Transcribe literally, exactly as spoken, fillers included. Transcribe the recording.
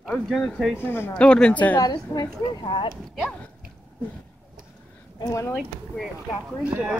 I was gonna chase him and That would have been sad. Gladys, can I see your hat? Yeah. I want to like wear it backwards.